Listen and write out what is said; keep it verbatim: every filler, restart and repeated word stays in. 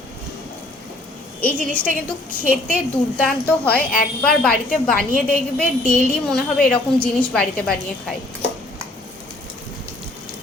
এই জিনিসটা কিন্তু খেতে দুর্দান্ত হয়, একবার বাড়িতে বানিয়ে দেখবে, ডেলি মনে হবে এরকম জিনিস বাড়িতে বানিয়ে খাই।